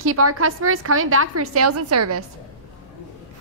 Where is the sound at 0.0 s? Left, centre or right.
Right.